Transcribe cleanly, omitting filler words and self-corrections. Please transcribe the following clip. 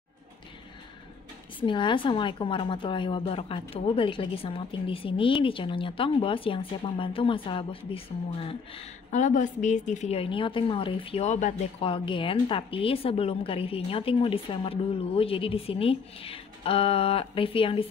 Bismillah, assalamualaikum warahmatullahi wabarakatuh. Balik lagi sama Oting di sini di channelnya Tong Bos yang siap membantu masalah Bos Bis semua. Halo Bos Bis, di video ini Oting mau review obat Decolgen. Tapi sebelum ke reviewnya Oting mau disclaimer dulu. Jadi di sini review yang